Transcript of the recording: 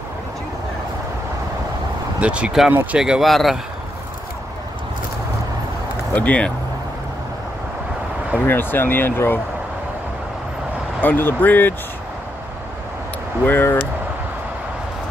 The Chicano Che Guevara. Again, over here in San Leandro, under the bridge where